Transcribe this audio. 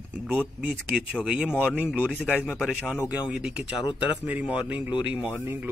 Growth भी इसकी अच्छी हो गई। ये मॉर्निंग ग्लोरी से गाइस मैं परेशान हो गया हूँ। ये देखिए चारों तरफ मेरी मॉर्निंग ग्लोरी